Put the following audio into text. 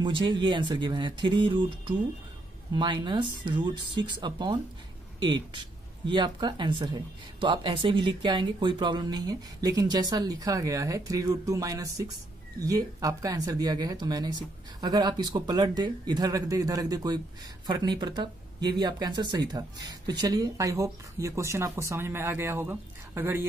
मुझे ये answer given है 3√2 माइनस √6 अपॉन 8, ये आपका आंसर है। तो आप ऐसे भी लिख के आएंगे, कोई प्रॉब्लम नहीं है, लेकिन जैसा लिखा गया है 3√2 माइनस 6, ये आपका आंसर दिया गया है। तो मैंने इसे, अगर आप इसको पलट दे, इधर रख दे, इधर रख दे, कोई फर्क नहीं पड़ता, ये भी आपका आंसर सही था। तो चलिए, I hope ये क्वेश्चन आपको समझ में आ गया होगा। अगर ये